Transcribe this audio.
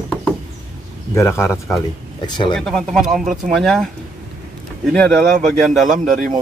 Nggak ada karat sekali. Excellent. Oke teman-teman Omroad semuanya, ini adalah bagian dalam dari